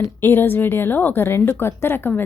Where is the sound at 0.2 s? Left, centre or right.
Left.